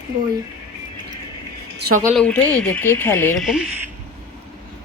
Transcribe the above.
বই। সকালে উঠে এই যে কে খেলে এরকম?